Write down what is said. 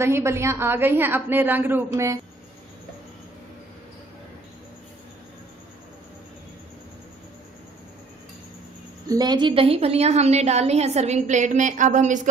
दही बलियां आ गई हैं अपने रंग रूप में। ले जी, दही भलियां हमने डाल ली हैं सर्विंग प्लेट में। अब हम इसको